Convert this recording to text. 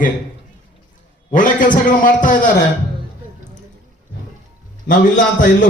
ಒಳ್ಳೆ ಕೆಲಸಗಳು ಮಾಡ್ತಾ ಇದ್ದಾರೆ, ನಾವಿಲ್ಲ ಅಂತ ಎಲ್ಲೂ.